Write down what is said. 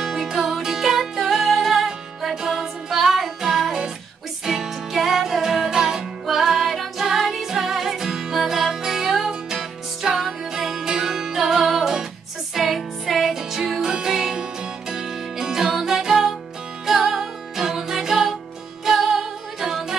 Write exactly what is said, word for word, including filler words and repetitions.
We go together like light bulbs and fireflies. We stick together like white on Chinese rice. My love for you is stronger than you know. So say, say that you agree. And don't let go, go, don't let go, go, don't let